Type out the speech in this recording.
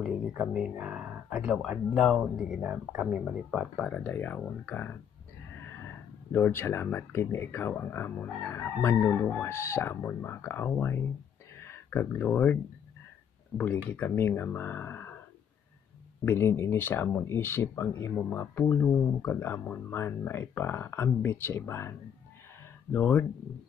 Buligi kami nga adlaw-adlaw, hindi na kami malipat para dayawon ka. Lord, salamat gid nga ikaw ang amon nga manluluwas sa amon mga kaaway. Kag Lord, buligi kami nga mabilin ini sa amon isip ang imo mga pulong kag amon man maipaambit sa iban. Lord,